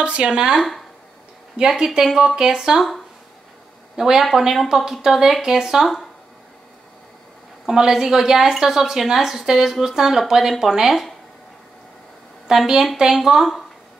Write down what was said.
Opcional. Yo aquí tengo queso. Le voy a poner un poquito de queso. Como les digo, ya esto es opcional. Si ustedes gustan, lo pueden poner. También tengo